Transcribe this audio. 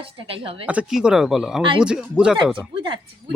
টাকাই হবে। আচ্ছা, কি করে হবে বলো, আমাকে আমি বুঝাতে হবে তো। বুঝাচ্ছি।